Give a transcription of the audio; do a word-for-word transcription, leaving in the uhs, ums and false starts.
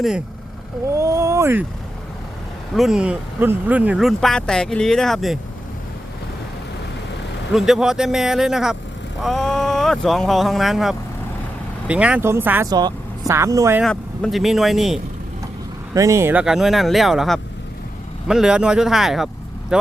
นี่ โอ้ย รุ่นรุ่นรุ่นรุ่นป้าแตกอีหลีนะครับนี่ รุ่นแต่พอแต่แม่เลยนะครับอ๋อสองเผาทั้งนั้นครับ เป็นงานถมสาสอสามหน่วยนะครับ มันจะมีหน่วยนี่ หน่วยนี่แล้วก็หน่วยนั่นแล้วเหรอครับ มันเหลือหน่วยสุดท้ายครับ